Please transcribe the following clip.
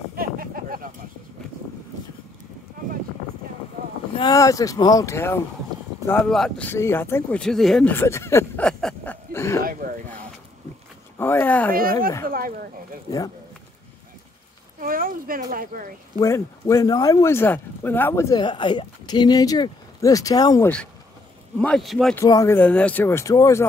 There's not much this way. Not much in this town at all. No, it's a small town. Not a lot to see. I think we're to the end of it. The library now. Oh yeah. Oh, yeah, that was the library. Oh, it is the library. Oh, it's always been a library. When I was a teenager, this town was much, much longer than this. There were stores